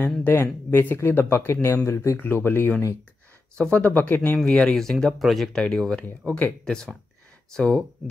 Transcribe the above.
And then basically the bucket name will be globally unique. So for the bucket name, we are using the project ID over here. Okay, this one. So